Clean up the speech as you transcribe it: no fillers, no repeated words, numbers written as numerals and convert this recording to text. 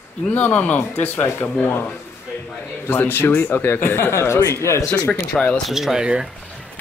No. Just like a more. Just a chewy? Okay. All right, Chewy, yeah, chewy. let's just freaking try it. Let's just try it here.